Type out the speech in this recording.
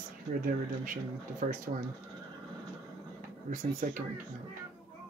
Red Dead Redemption, the first one. Ever since second one came out.